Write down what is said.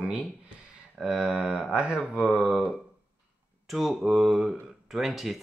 Me. I have two 20.